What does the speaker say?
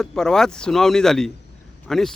परवाच सुनावणी झाली आणि.